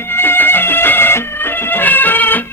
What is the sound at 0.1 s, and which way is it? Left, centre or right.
Music, left.